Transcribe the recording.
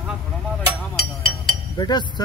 बेटा।